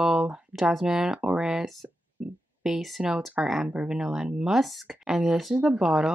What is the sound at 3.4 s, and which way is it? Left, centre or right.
Speech, centre.